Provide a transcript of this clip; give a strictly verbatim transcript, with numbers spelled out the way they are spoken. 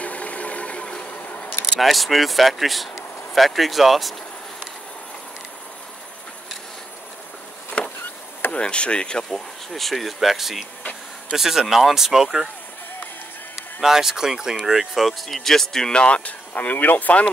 Nice smooth factory, factory exhaust. I'll go ahead and show you a couple. Let me show you this back seat. This is a non-smoker. Nice, clean, clean rig, folks. You just do not, I mean, we don't find them.